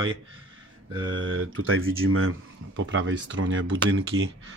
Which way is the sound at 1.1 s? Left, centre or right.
Right.